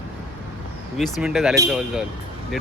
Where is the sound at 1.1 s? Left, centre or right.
Centre.